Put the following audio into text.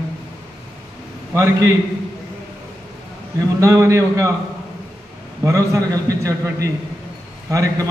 వారికి మేమున్నామనే ఒక భరోసాను కల్పించేటువంటి కార్యక్రమం.